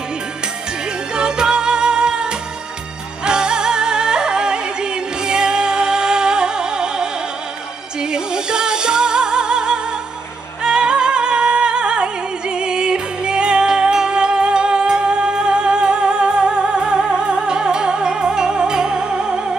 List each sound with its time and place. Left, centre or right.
1.1 s music: centre